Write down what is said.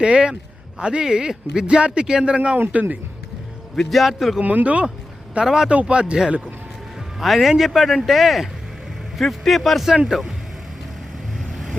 అంటే అది విద్యార్థి కేంద్రంగా ఉంటుంది. విద్యార్థులకు ముందు, తర్వాత ఉపాధ్యాయులకు. ఆయన ఏం చెప్పాడంటే 50%